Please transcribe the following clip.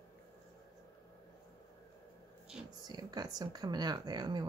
Let's see, I've got some coming out there. Let me